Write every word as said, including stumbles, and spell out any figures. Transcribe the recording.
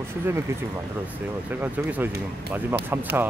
수제 맥주집을 만들었어요. 제가 저기서 지금 마지막 삼 차.